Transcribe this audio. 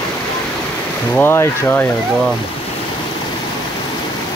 Vay çayırdan.